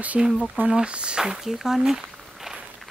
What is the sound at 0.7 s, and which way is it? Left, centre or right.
Speech, centre.